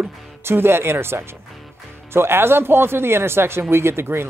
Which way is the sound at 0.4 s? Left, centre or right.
Right.